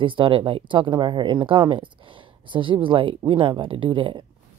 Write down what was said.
They started like talking about her in the comments. So she was like, we're not about to do that.